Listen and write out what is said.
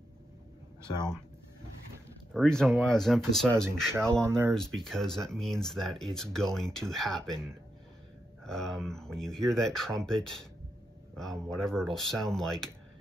So the reason why I was emphasizing shall on there is because that means that it's going to happen. When you hear that trumpet, whatever it'll sound like,